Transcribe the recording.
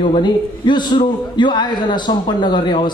हो भने यो सुरुङ, यो आयोजना सम्पन्न गर्ने अवस्था।